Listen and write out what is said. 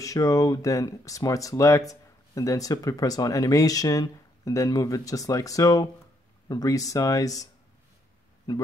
Show, then smart select, and then simply press on animation, and then move it just like so, and resize.